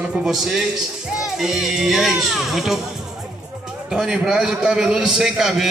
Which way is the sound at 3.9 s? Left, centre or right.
Centre.